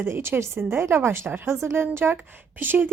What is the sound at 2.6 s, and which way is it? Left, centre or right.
Speech, right.